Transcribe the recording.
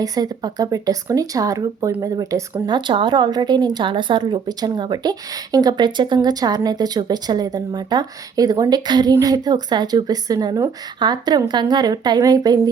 Rice అయితే పక్క పెట్టేసుకుని చారు పొయ్యి మీద పెట్టేసుకున్నా. చారు ఆల్రెడీ నేను చాలాసార్లు చూపించాను కాబట్టి ఇంకా ప్రత్యేకంగా చారుని అయితే చూపించలేదన్నమాట. ఇదిగోండి కర్రీని అయితే ఒకసారి చూపిస్తున్నాను. ఆత్రం కంగారు, టైం అయిపోయింది.